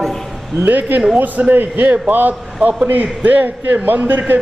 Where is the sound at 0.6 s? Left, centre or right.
Right.